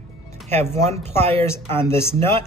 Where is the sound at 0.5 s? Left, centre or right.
Centre.